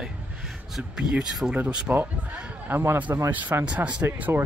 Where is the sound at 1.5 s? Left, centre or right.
Centre.